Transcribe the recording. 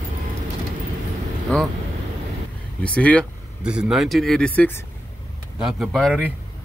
You see here, this is 1986. That's the battery.